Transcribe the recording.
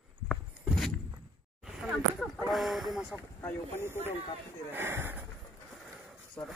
Kalau dimasuk kayu kan itu dongkat tidak.